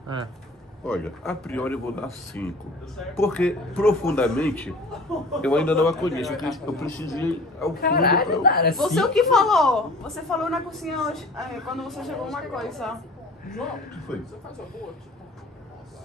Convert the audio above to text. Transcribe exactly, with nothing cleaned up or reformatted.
É. Olha, a priori eu vou dar cinco. Porque profundamente eu ainda não a conheço. Eu preciso ir ao fundo. Caralho, cara. Você o que falou? Você falou na cozinha hoje, quando você chegou uma coisa. O que foi?